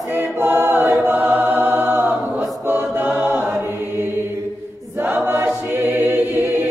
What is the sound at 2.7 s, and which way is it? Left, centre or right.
A capella, right.